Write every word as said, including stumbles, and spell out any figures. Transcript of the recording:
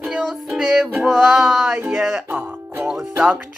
Співає, а козак.